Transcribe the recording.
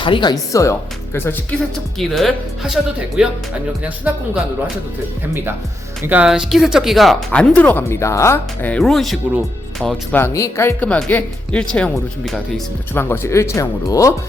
자리가 있어요. 그래서 식기세척기를 하셔도 되고요. 아니면 그냥 수납 공간으로 하셔도 됩니다. 그러니까 식기세척기가 안 들어갑니다. 예, 이런 식으로 주방이 깔끔하게 일체형으로 준비가 되어 있습니다. 주방 거실 일체형으로.